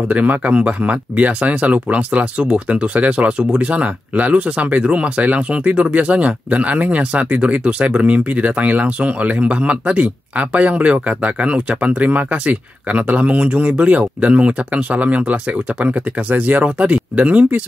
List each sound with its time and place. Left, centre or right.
0.1 s speech: right